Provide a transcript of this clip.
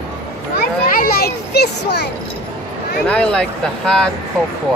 I like this one. And I like the hot cocoa.